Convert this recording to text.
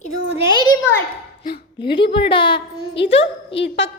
ಇದು lady bird. Lady Barda? ಇದು ಈ ಪಕ್ಕ.